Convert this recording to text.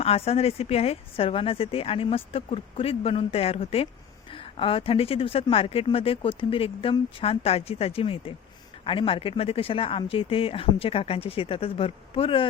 आसान रेसिपी आहे, सर्वांनाच येते आणि मस्त कुरकुरीत बनवून तयार होते. थंडीच्या दिवसात मार्केटमध्ये कोथिंबीर एकदम छान ताजी ताजी मिळते आणि मार्केटमध्ये कशाला, आमच्या इथे आमच्या काकांच्या शेतातच भरपूर.